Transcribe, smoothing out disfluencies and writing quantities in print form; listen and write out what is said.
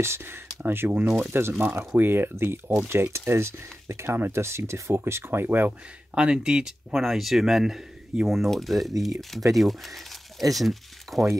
As you will know, it doesn't matter where the object is, the camera does seem to focus quite well. And indeed, when I zoom in, you will note that the video isn't quite